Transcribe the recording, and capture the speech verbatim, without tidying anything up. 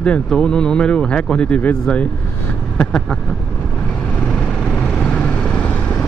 Acidentou no número recorde de vezes aí.